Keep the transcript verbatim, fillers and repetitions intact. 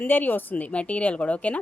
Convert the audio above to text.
చందేరి వస్తుంది మెటీరియల్ కూడా, ఓకేనా?